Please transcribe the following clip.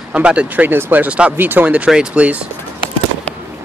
I'm about to trade this player, so stop vetoing the trades, please.